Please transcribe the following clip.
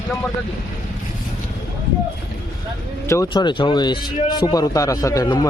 1426 super ઉતારા સાથે number.